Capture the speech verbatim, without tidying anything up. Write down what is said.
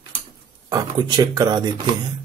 आपको चेक करा देते हैं।